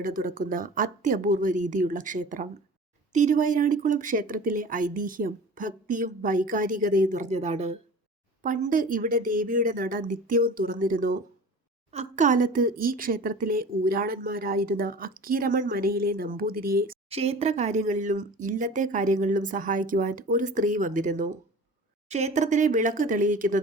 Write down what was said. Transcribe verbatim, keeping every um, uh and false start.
തുറക്കുന്ന അത്യപൂർവ രീതിയുള്ള ക്ഷേത്രം. തിരുവൈരാണിക്കുളം ക്ഷേത്രത്തിലെ ഐതിഹ്യം ഭക്തിയും വൈകാരികതയും നിറഞ്ഞതാണ്. പണ്ട് ഇവിടെ ദേവിയുടെ നട നിത്യവും തുറന്നിരുന്നു. അക്കാലത്ത് ഈ ക്ഷേത്രത്തിലെ ഊരാളന്മാരായിരുന്ന അക്കീരമൺ മനയിലെ നമ്പൂതിരിയെ ക്ഷേത്രകാര്യങ്ങളിലും ഇല്ലത്തെ കാര്യങ്ങളിലും സഹായിക്കുവാൻ ഒരു സ്ത്രീ വന്നിരുന്നു. ക്ഷേത്രത്തിലെ വിളക്ക് തെളിയിക്കുന്നത്.